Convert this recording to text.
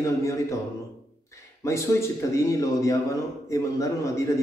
Al mio ritorno. Ma i suoi cittadini lo odiavano e mandarono a dire di